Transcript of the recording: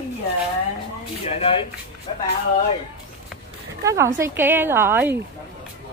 Về. Về đây. Bye bye ơi. Nó còn xây ke rồi.